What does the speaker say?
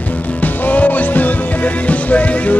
Always look at the stranger.